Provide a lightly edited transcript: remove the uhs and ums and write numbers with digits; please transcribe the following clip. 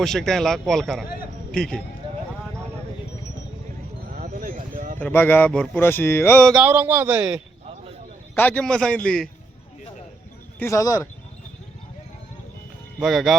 आवश्यक त्यांना कॉल करा. ठीक आहे. तर बघा, भरपूर अशी गावरान कोणाचं आहे? काय किंमत सांगितली? 30,000. बघा गाव.